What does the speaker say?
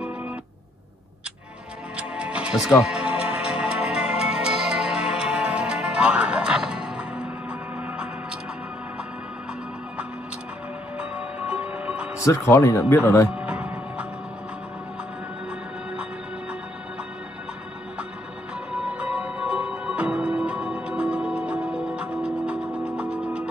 Let's go. Rất khó để nhận biết ở đây.